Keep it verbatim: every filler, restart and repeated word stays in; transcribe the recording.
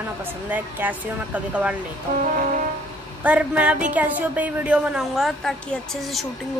पसंद है। कैसियो मैं कभी कभार लेता हूँ, पर मैं अभी कैसियो पे ही वीडियो बनाऊंगा ताकि अच्छे से शूटिंग।